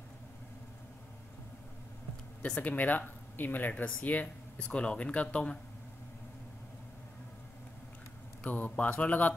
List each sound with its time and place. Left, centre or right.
2.6 s speech: left
8.5 s speech: left